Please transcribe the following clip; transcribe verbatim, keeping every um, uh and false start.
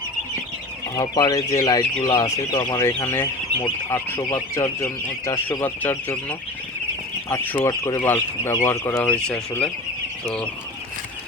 হপারে যে লাইটগুলো আছে, তো আমার এখানে মোট আটশো বাচ্চার জন্য, চারশো বাচ্চার জন্য আটশো ওয়াট করে বাল্ব ব্যবহার করা হয়েছে আসলে। তো।